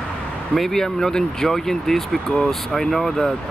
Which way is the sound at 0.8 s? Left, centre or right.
Centre.